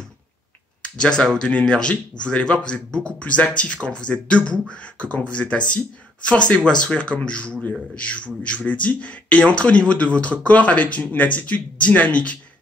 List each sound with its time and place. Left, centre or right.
0.8 s speech: centre